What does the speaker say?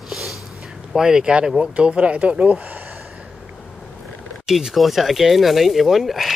Why the Garrett walked over it, I don't know. She's got it again, a 91.